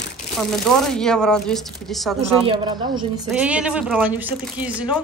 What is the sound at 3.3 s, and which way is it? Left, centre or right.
A woman's voice, centre.